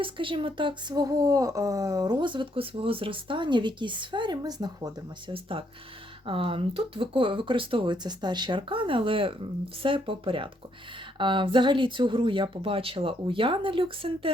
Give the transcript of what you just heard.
Скажімо так, свого розвитку, свого зростання, в якій сфері ми знаходимося. Ось так. Тут використовуються старші аркани, але все по порядку. Взагалі цю гру я побачила у Яни Люксенте.